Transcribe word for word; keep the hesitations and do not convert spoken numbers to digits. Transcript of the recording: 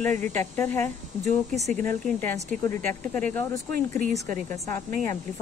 Detector है जो कि सिग्नल की इंटेंसिटी को डिटेक्ट करेगा और उसको इंक्रीज करेगा, साथ में ही एम्पलीफाई।